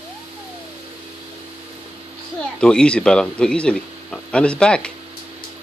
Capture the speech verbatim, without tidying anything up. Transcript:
Can't. Do it easy, Bella. Do it easily. On his back.